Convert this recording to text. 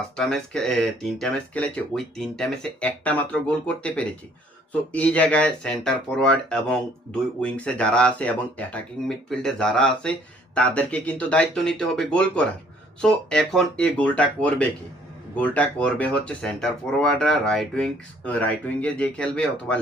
5টা ম্যাচ, 3টা ম্যাচ খেলেছে, ওই 3টা ম্যাচে একটা মাত্র গোল করতে পেরেছে। সো এই জায়গায় সেন্টার ফরওয়ার্ড এবং দুই উইংসে যারা আছে এবং অ্যাটাকিং মিডফিল্ডে যারা আছে তাদেরকে কিন্তু দায়িত্ব নিতে হবে গোল করার। সো এখন এই গোলটা করবে কি? গোলটা করবে হচ্ছে সেন্টার ফরওয়ার্ডরা, রাইট উইংয়ে যে খেলবে অথবা